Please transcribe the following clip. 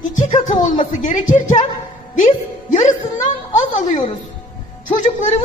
İki katı olması gerekirken biz yarısından az alıyoruz. Çocuklarımız